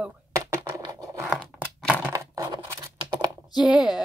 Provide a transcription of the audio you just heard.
Yeah.